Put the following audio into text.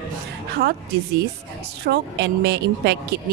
Heart disease, stroke, and may impact kidney.